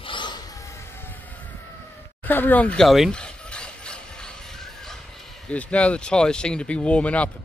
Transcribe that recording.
Carry on going, because now the tyres seem to be warming up a